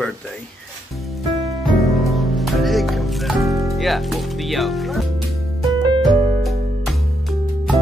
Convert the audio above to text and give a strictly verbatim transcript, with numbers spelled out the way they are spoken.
Birthday. That egg comes out. Yeah, well, the yolk.